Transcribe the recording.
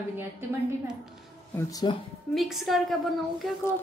भी नहीं आती मंडी में। अच्छा। मिक्स करके बनाऊं क्या?